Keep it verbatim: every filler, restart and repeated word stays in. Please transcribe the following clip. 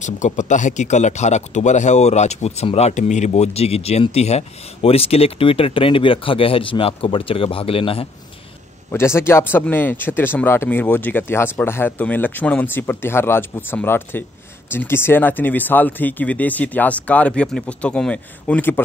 सबको पता है कि कल अठारह अक्टूबर है और राजपूत सम्राट मिहिर भोज जी की जयंती है और इसके लिए एक ट्विटर ट्रेंड भी रखा गया है जिसमें आपको बढ़ चढ़ कर भाग लेना है। और जैसा कि आप सब ने क्षेत्रीय सम्राट मिहिर भोज जी का इतिहास पढ़ा है तो वे लक्ष्मणवंशी प्रतिहार राजपूत सम्राट थे, जिनकी सेना इतनी विशाल थी कि विदेशी इतिहासकार भी अपनी पुस्तकों में उनकी।